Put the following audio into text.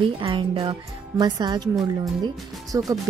And massage మోడ్లో ఉంది. So ఒక